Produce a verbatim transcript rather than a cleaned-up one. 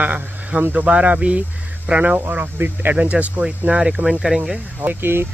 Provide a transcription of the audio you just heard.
हम दोबारा भी प्रणव और ऑफबीट एडवेंचर्स को इतना रिकमेंड करेंगे कि।